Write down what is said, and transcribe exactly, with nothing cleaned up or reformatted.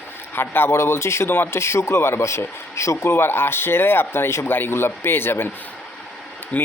হাটটা আবারও বলছি, শুধুমাত্র শুক্রবার বসে। শুক্রবার আসলে আপনারা এইসব গাড়িগুলো পেয়ে যাবেন।